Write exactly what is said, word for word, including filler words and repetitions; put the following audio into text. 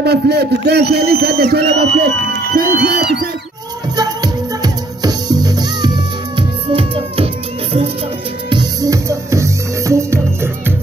Amafleti, shayela izandla, shayela amafleti, shayela ifleti, shayela.